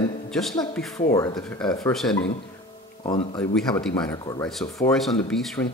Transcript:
Just like before, the first ending, we have a D minor chord, right? So 4 is on the B string,